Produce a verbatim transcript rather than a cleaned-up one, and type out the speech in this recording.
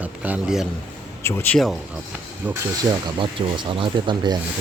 กับการเรียนโซเชียลครับโลกโซเชียลกับบอสโจสาวน้อยเพชรบ้านแพง.